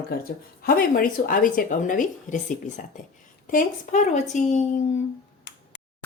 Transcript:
કરજો. હવે મળીશું આવી જ એક અવનવી રેસીપી સાથે. Thanks for watching.